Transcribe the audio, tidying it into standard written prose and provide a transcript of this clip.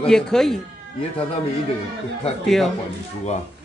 也可以。伊个榻榻米一定较悬一丝啊。